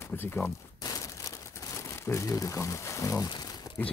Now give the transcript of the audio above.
Where's he gone? Where's Yoda gone? Hang on. He's